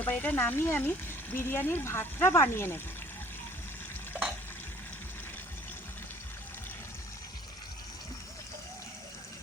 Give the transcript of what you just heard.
এবার এটা নামিয়ে আমি বিরিয়ানির ভাতটা বানিয়ে নেব।